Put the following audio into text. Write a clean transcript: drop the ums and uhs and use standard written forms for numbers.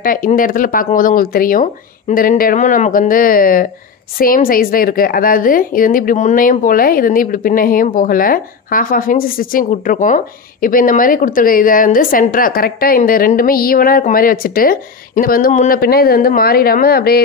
இந்த இடத்துல பார்க்கும்போது உங்களுக்கு தெரியும், இந்த ரெண்டு இடமும் நமக்கு வந்து சேம் சைஸில் இருக்குது. அதாவது இது வந்து இப்படி முன்னையும் போகல, இது வந்து இப்படி பின்னையும் போகலை. Half half inch stitching கொடுத்துருக்கோம். இப்போ இந்த மாதிரி கொடுத்துருக்க இதை வந்து சென்டராக கரெக்டாக இந்த ரெண்டுமே ஈவனாக இருக்க மாதிரி வச்சுட்டு இந்த வந்து முன்ன பின்ன இது வந்து மாறிடாமல் அப்படியே.